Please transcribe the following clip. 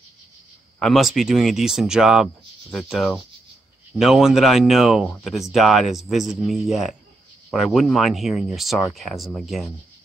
I must be doing a decent job of it, though. No one that I know that has died has visited me yet, but I wouldn't mind hearing your sarcasm again.